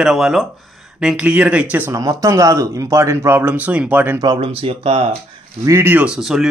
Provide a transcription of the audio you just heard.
అవ్వాలో నేను క్లియర్గా ఇచ్చేస్తున్నా. మొత్తం కాదు, ఇంపార్టెంట్ ప్రాబ్లమ్స్ యొక్క వీడియోస్.